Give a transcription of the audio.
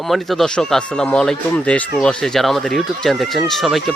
সম্মানিত দর্শক, আসসালামু আলাইকুম। দেশ প্রবাসে যারা আমাদের ইউটিউব চ্যানেল দেখছেন সবাইকে